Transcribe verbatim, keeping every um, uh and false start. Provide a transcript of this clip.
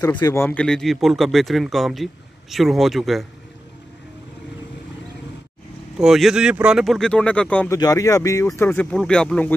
तरफ से अवाम के लिए जी पुल का बेहतरीन काम जी शुरू हो चुका है। तो ये जो ये पुराने पुल के तोड़ने का काम तो जारी है, अभी उस तरफ से पुल के आप लोगों को।